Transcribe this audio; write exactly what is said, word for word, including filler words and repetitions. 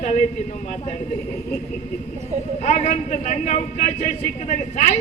ತಲೆ ತಿನ್ನು ಮಾತಾಡಿದೆ. ಹಾಗಂತ ನಂಗೆ ಅವಕಾಶ ಸಿಕ್ಕಿದಾಗ ಸಾಯಿ.